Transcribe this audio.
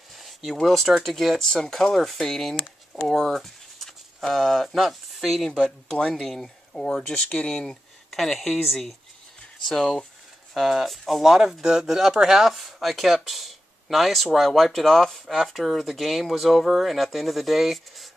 You will start to get some color fading, or not fading, but blending, or just getting kind of hazy. So a lot of the upper half I kept nice, where I wiped it off after the game was over, and at the end of the day.